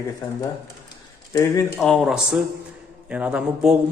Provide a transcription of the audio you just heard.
Həqiqətən də evin aurası, yəni adamı boğmur.